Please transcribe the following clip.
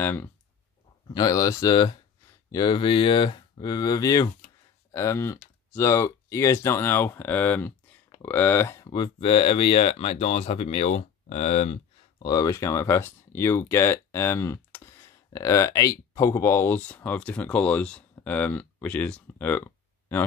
Alright, let's go the review. So you guys don't know, with every McDonald's Happy Meal, which came out past, you get 8 Pokeballs of different colours, which is